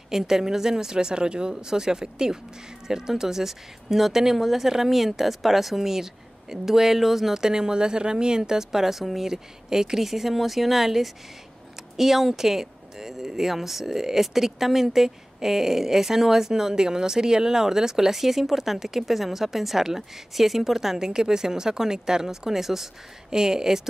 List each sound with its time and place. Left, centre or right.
0.1 s speech: centre